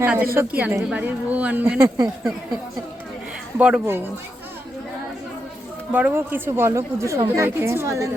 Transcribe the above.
কাজের লোক কি আনবে, বাড়ির বউ আনবে না? বড় বউ, বড় বউ কিছু বলো পুজো সম্পর্কে।